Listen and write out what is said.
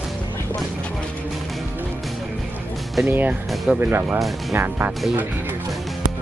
และนี่ครับก็เป็นแบบว่างานปาร์ตี้